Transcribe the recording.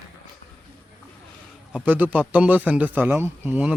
അപ്പോൾ ഇത് 19 സെൻറ്റ് സ്ഥലം, 3.